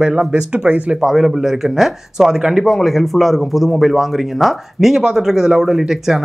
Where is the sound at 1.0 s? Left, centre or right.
Centre.